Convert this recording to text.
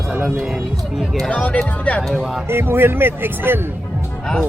Salamin, speaker, Aiwa. Evo helmet XL. Oh.